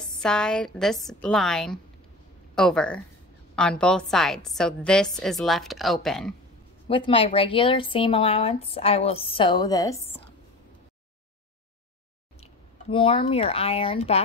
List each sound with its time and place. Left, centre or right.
0.2 s a woman's voice: centre
6.9 s speech: centre
12.9 s speech: centre